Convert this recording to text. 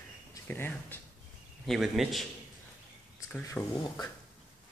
Check it out. I'm here with Mitch. Let's go for a walk.